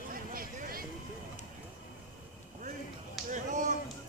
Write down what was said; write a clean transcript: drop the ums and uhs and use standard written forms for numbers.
3, 4.